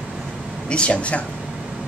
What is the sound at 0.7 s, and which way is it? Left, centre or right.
Speech, left.